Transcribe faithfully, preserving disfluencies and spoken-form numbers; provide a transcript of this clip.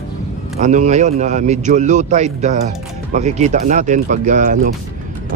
Ano ngayon, ah, medyo low tide, ah, makikita natin pag ah, ano.